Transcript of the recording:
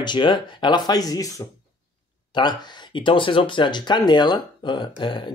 Guardiã, ela faz isso, tá? Então vocês vão precisar de canela,